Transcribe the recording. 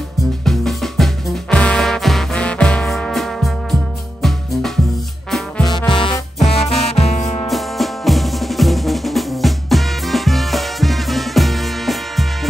(no speech)